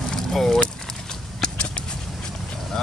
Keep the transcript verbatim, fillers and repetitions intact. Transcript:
โอ้ย